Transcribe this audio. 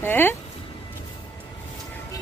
হ্যাঁ।